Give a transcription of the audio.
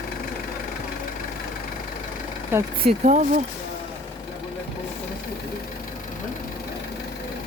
Так цікаво.